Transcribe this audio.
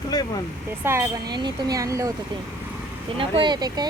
पण ते साहेबांनी यांनी तुम्ही आणलं होतं ते. ते नको आहे ते काय.